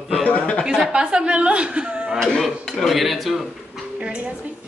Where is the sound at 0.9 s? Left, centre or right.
Centre.